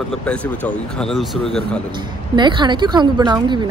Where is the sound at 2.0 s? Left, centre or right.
Centre.